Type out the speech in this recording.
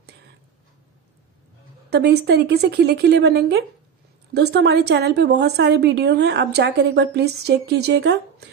तब इस तरीके से खिले खिले बनेंगे। दोस्तों हमारे चैनल पे बहुत सारे वीडियो हैं, आप जाकर एक बार प्लीज़ चेक कीजिएगा।